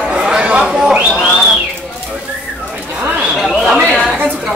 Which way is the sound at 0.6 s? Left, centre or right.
Centre.